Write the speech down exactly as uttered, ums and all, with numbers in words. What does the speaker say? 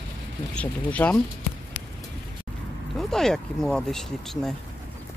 Nie przedłużam. Tutaj jaki młody, śliczny.